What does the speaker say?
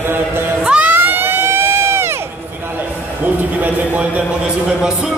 Vai! Ultimi metri, poi il tempo che si ferma sul.